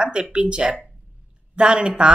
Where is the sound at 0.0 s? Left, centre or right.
Right.